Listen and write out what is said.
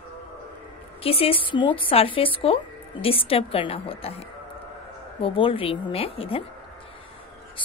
किसी smooth surface को disturb करना होता है, वो बोल रही हूँ मैं इधर।